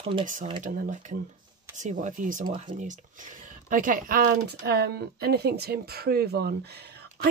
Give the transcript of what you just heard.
On this side, and then I can see what I've used and what I haven't used. Okay, and anything to improve on?